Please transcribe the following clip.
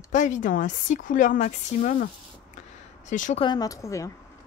Pas évident, hein. 6 couleurs maximum. C'est chaud quand même à trouver, hein.